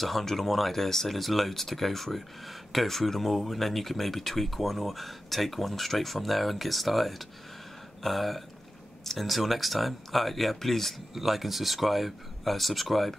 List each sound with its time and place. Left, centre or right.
0.0 s speech: centre
9.3 s speech: centre
11.1 s speech: centre